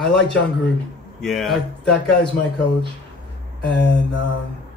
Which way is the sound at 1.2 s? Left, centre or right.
Centre.